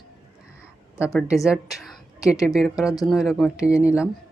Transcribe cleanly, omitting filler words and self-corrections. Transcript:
তারপর ডেজার্ট কেটে বের করার জন্য এরকম একটা ইয়ে নিলাম।